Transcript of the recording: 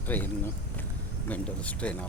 Strain, mental strain.